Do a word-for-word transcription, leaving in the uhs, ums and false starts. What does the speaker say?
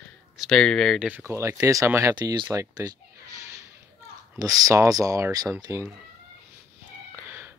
It's very, very difficult. Like this, I might have to use like the, the sawzall or something.